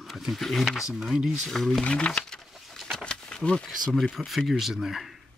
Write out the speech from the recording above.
I think the 80s and 90s, early 90s. Oh, look, somebody put figures in there.